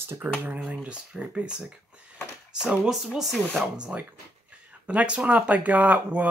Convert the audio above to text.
Stickers or anything, just very basic. So we'll see what that one's like. The next one up I got